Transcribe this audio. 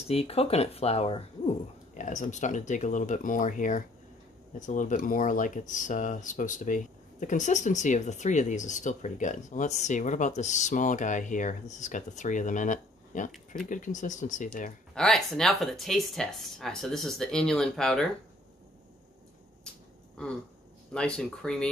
The coconut flour. Ooh, yeah, as I'm starting to dig a little bit more here. It's a little bit more like it's supposed to be. The consistency of the three of these is still pretty good. So let's see, what about this small guy here? This has got the three of them in it. Yeah, pretty good consistency there. All right, so now for the taste test. All right, so this is the inulin powder. Nice and creamy.